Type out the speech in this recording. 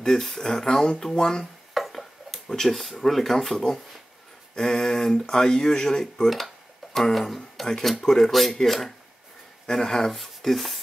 This round one, which is really comfortable, and I usually put, I can put it right here, and I have this.